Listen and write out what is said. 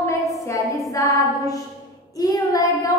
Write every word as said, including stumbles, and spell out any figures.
Comercializados ilegalmente.